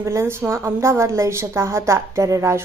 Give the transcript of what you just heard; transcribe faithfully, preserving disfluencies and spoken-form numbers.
એમ્બ્યુલન્સમાં અમદાવાદ લઈ જતા હતા, ત્યારે રાજકોટ.